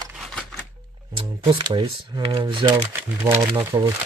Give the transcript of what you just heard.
По Space взяв два однакових.